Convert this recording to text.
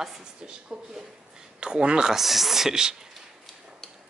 Rassistisch. Guck hier. Drohnenrassistisch.